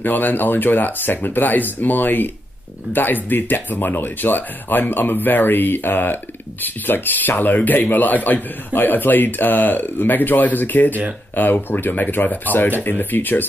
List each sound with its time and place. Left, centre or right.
0.0 s speech: left